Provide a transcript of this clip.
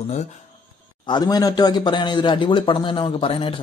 ആദ്യമായി ഒറ്റവാക്കി പറയുകയാണെങ്കിൽ ഇതൊരു അടിപൊളി പടം തന്നെ നമുക്ക് പറയാനായിട്ട്.